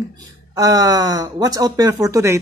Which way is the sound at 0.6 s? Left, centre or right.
Centre.